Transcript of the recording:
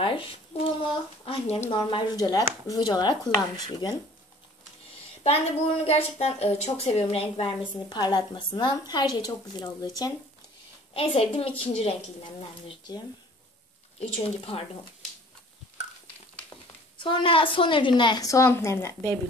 Bunu annem normal ruj olarak kullanmış bir gün. Ben de bu ürünü gerçekten çok seviyorum, renk vermesini, parlatmasını. Her şey çok güzel olduğu için. En sevdiğim ikinci renkli nemlendirici. Üçüncü pardon. Sonra son ürüne, son baby.